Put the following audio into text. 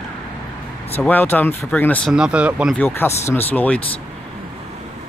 So well done for bringing us another one of your customers, Lloyds.